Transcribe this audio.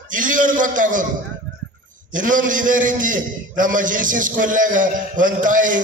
ಇಲ್ಲಿವರೆಗೆ ಗೊತ್ತಾಗೋದು. ಇನ್ನೊಂದು ಇದೇ ರೀತಿ ನಮ್ಮ JC ಸ್ಕೂಲ್ನಾಗ ಒಂದು ತಾಯಿ.